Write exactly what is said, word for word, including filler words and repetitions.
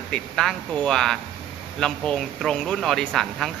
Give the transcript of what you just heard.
ติดตั้งตัว ลำโพงตรงรุ่น Audison ทั้ง